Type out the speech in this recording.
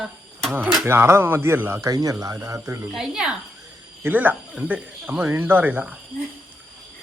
ആ, പിന്നെ ആടെ മതിയല്ല, കഴിഞ്ഞല്ല, രാത്രി. കഴിഞ്ഞാ? ഇല്ലില്ല, ഉണ്ട്. അമ്മ ഉണ്ടോ അറിയില്ല.